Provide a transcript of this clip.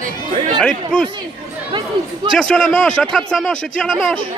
Allez, pousse. Tire sur la manche, attrape sa manche et tire la manche.